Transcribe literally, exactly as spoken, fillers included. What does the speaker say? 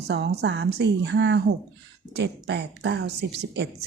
สอง สาม สี่ ห้า หก เจ็ด แปด เก้า สิบ สิบเอ็ด